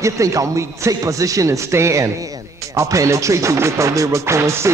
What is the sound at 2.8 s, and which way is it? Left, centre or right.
Speech, right.